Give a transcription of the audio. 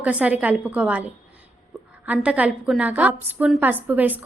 ఒకసారి కలుపుకోవాలి. అంతా కలుపుకున్నాక హాఫ్ స్పూన్ పసుపు వేసుకో.